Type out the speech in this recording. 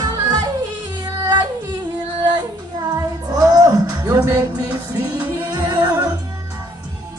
Oh, you make me feel.